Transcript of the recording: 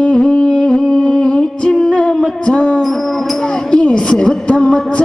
சின்ன மச்சான், ஏன் செவத்த மச்சான்.